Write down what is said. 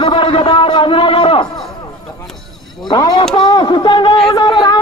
తదుపరి జత ఆంజనేయ గారు సిద్ధంగా ఉన్నారు.